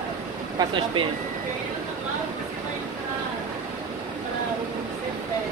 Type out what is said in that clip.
Passa as penas. Lá você vai entrar para o Cefet.